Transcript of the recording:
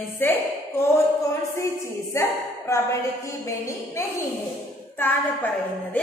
से कौन सी चीज रबड़ की बनी नहीं है? താഴെ പറയുന്നതിൽ.